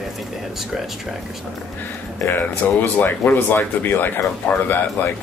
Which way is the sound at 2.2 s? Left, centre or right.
Left.